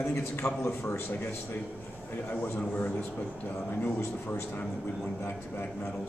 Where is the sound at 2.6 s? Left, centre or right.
Left.